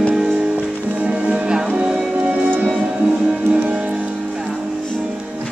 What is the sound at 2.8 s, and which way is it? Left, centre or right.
Music, centre.